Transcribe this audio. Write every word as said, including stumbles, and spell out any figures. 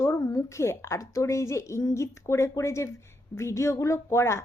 তোর মুখে আর তোর এই যে ইঙ্গিত করে করে যে ভিডিওগুলো করা।